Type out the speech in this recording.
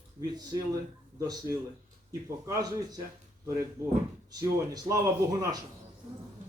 Від сили до сили і показується перед Богом в Сіоні. Слава Богу нашому!